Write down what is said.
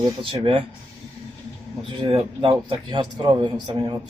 Pod siebie. Bo ktoś dał taki hardkorowy ustawienie.